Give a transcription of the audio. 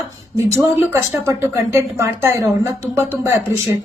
ನಿಜವಾಗ್ಲೂ ಕಷ್ಟಪಟ್ಟು ಕಂಟೆಂಟ್ ಮಾಡ್ತಾ ಇರೋರ್ನ ತುಂಬಾ ತುಂಬಾ ಅಪ್ರಿಶಿಯೇಟ್.